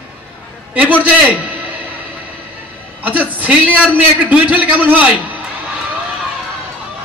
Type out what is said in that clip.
এ পর্যায়ে আচ্ছা, ছেলে আর মেয়ে একটা ডুয়েট হলে কেমন হয়?